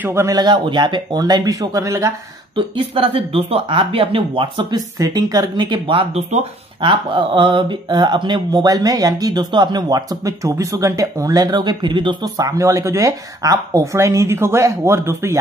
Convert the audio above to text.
Show करने लगा और यहाँ पे ऑनलाइन भी शो करने लगा। तो इस तरह से दोस्तों आप भी अपने व्हाट्सएप पे सेटिंग करने के बाद दोस्तों आप अपने मोबाइल में यानी कि दोस्तों अपने व्हाट्सएप में 24 घंटे ऑनलाइन रहोगे, फिर भी दोस्तों सामने वाले को जो है आप ऑफलाइन ही दिखोगे। और दोस्तों।